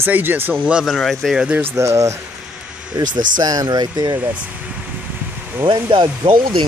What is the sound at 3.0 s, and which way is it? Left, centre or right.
Speech, right.